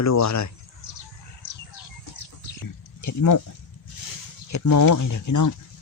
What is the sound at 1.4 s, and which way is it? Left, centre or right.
Bird, left.